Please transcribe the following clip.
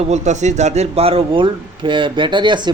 বলতাছি, যাদের 12 volt battery আছে।